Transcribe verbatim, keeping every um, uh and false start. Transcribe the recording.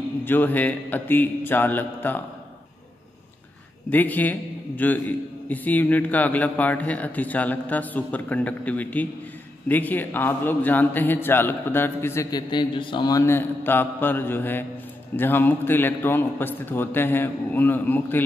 जो है अतिचालकता। देखिए जो इसी यूनिट का अगला पार्ट है अतिचालकता, सुपर कंडक्टिविटी। देखिए आप लोग जानते हैं चालक पदार्थ किसे कहते हैं, जो सामान्य ताप पर जो है जहां मुक्त इलेक्ट्रॉन उपस्थित होते हैं उन मुक्त।